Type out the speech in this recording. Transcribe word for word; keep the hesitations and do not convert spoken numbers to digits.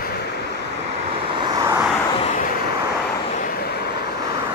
(no speech)